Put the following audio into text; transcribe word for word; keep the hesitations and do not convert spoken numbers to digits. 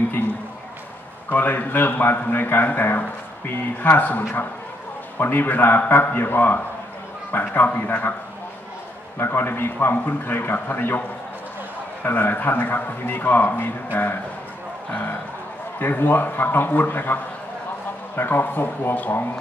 จริงๆ ก็ได้เริ่มมาทำรายการตั้งแต่ปี ห้าสิบ ครับ วันนี้เวลาแป๊บเดียวก็ แปดเก้า ปีแล้วครับ แล้วก็ได้มีความคุ้นเคยกับท่านนายก หลายๆท่านนะครับ ที่นี่ก็มีตั้งแต่ เจ๊หัวครับน้องอุ๊ดนะครับ แล้วก็ครอบครัวของ